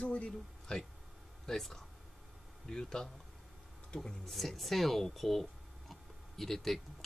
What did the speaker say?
を入れる？はい。ないですか？竜太。どこに水を入れる？線をこう入れて。